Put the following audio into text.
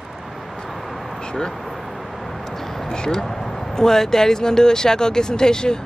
Sure? You sure? What, Daddy's going to do it? Should I go get some tissue?